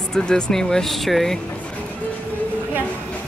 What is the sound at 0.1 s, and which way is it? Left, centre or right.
Speech, centre.